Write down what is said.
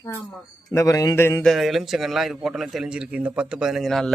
இந்த பாருங்க, இந்த எலுமிச்சங்கன்லாம் இது போட்டோன்னே தெளிஞ்சிருக்கு இந்த 10-15 நாளில்.